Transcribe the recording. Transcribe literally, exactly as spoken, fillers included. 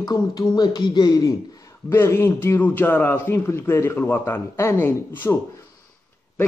نتوما كي دايرين باغيين ديروا جراثيم في الفريق الوطني. أنا شوف.